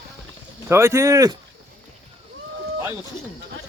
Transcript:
자, 화이팅! 아 이거 수신.